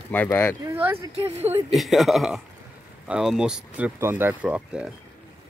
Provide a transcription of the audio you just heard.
My bad. You must always be careful with Yeah, I almost tripped on that rock there.